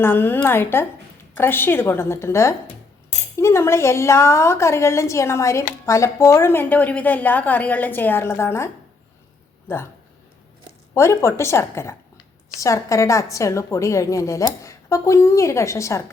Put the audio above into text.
നന്നായിട്ട് ക്രഷ് ചെയ്ത് കൊണ്ടുവന്നിട്ടുണ്ട്. ഇനി നമ്മൾ എല്ലാ കറികളിലും ചെയ്യണ മാതിരി പലപ്പോഴും എന്റെ ഒരുവിധം എല്ലാ കറികളിലും ചെയ്യാറുള്ളതാണ്. ഇതാ ഒരു പൊട്ട് ശർക്കര, ശർക്കരയുടെ അച്ചയുള്ളൂ പൊടി കഴിഞ്ഞ് എന്റെ കയ്യിൽ. അപ്പോൾ കുഞ്ഞൊരു കഷ്ണം ശർക്കര.